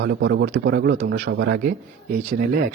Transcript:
তাহলে পরবর্তী পড়াগুলো তোমরা সবার আগে এই চ্যানেলে।